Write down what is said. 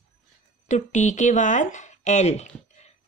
तो टी के बाद एल।